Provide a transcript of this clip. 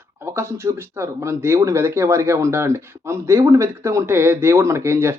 అవకాశం చూపిస్తారు. మనం దేవుని వెతికే వారిగా ఉండాలండి. మనం దేవుడిని వెతుకుతూ ఉంటే దేవుడు మనకేం చేస్తాడు?